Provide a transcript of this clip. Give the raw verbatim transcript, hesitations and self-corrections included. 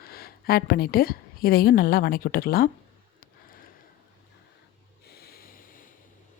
Add பண்ணிவிட்டு இதையும் நல்லா வணக்கி விட்டுக்கலாம்.